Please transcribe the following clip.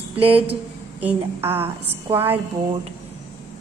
Played in a square board.